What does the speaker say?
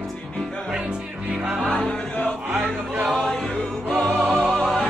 Wait till you meet her. I got a girl for you boy.